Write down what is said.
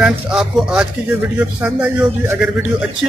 Friends, आपको आज की ये वीडियो पसंद आई होगी। अगर वीडियो अच्छी